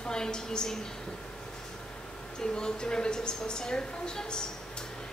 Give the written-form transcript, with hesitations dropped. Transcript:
Find using table of derivatives for standard functions.